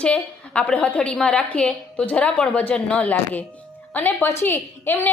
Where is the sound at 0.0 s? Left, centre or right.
Centre.